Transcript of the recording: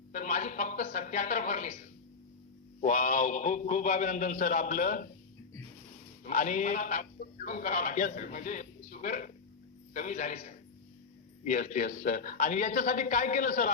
तर माझी फक्त 77 भरली सर. वाव, खूप खूप अभिनंदन सर आपलं. मला ताबडतोब जेवण करावं लागतं सर. म्हणजे शुगर कमी झाली sir. Yes sir. आणि याच्यासाठी काय केलं सर?